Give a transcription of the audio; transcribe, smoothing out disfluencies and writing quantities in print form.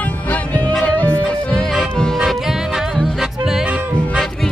Bei mir ist es schön, again I'll explain. It.